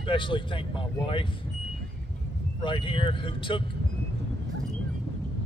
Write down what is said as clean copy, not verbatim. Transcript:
Especially thank my wife right here who took.